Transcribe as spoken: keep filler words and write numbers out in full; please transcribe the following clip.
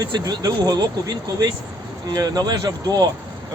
тридцять другого року він колись м, належав до.